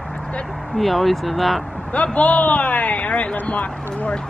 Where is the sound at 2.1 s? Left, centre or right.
Left.